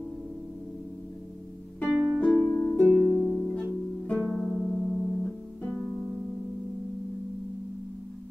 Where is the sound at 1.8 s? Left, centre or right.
Centre.